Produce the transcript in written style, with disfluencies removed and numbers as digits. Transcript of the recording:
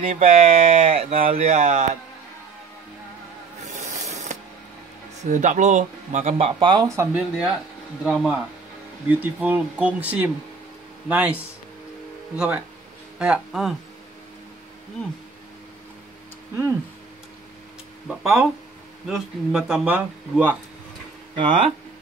Ini Pe, nah lihat. Sedap loh, makan bakpao sambil lihat drama. Beautiful Gongsim. Nice. Enggak, Pe? Kayak, Bakpao terus tambah buah. Nah.